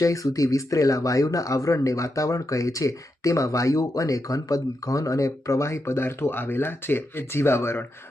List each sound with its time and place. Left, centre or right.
0.0 s speech: left